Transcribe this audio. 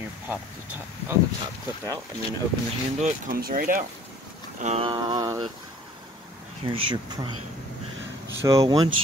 You pop the top clip out and then open the handle, it comes right out. Here's your so once